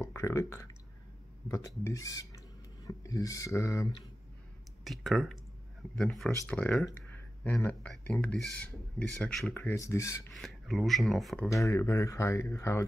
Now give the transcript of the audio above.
Acrylic, but this is thicker than first layer, and I think this actually creates this illusion of very, very high